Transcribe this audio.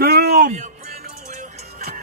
Damn!